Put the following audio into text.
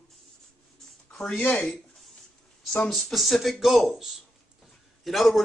Create some specific goals. In other words,